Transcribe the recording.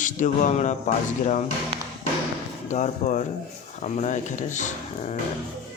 দেবো আমরা 5 গ্রাম। দেওয়ার পর আমরা এখানে।